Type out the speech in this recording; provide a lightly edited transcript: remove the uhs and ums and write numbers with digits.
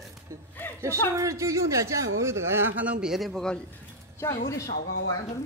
这是不是就用点酱油就得呀？还能别的不搞？酱油的少高啊，让它。